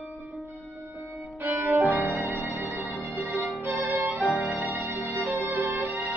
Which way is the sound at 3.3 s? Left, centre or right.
Right.